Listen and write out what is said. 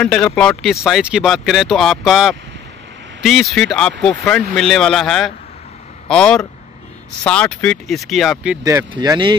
अगर प्लॉट की साइज की बात करें तो आपका 30 फीट आपको फ्रंट मिलने वाला है और 60 फीट इसकी आपकी डेप्थ, यानी।